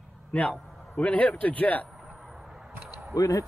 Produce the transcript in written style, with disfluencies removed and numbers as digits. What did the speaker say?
Now, we're going to hit with the jet. We're going to hit